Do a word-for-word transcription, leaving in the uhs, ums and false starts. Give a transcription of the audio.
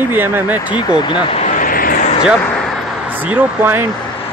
भी M M A ठीक होगी ना, जब ज़ीरो पॉइंट।